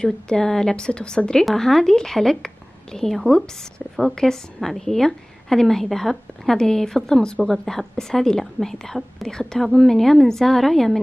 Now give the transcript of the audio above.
موجود لابسته في صدري. هذه الحلق اللي هي hoops، focus، هذه هي، هذه ما هي ذهب، هذه فضة مصبوغة ذهب، بس هذه لا ما هي ذهب. هذه أخذتها أظن يا من زارا يا من.